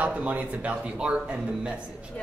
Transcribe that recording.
The money, it's about the art and the message.